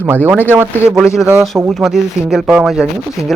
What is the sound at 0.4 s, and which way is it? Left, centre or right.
Speech, right.